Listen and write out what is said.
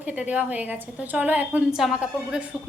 খেতে দেওয়া হয়ে গেছে। তো চলো এখন জামা কাপড়গুলো শুকনো।